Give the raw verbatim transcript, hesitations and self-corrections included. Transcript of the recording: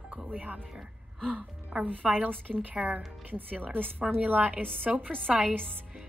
Look what we have here. Our Vital Skincare Concealer. This formula is so precise.